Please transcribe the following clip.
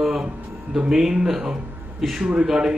The main issue regarding